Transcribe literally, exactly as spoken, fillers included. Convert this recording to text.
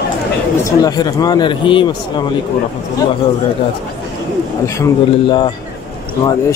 बिस्मिल्लाहिर्रहमानिर्रहीम। अस्सलाम वालेकुम वरहमतुल्लाहि वबरकातुहू। अल्हम्दुलिल्लाह।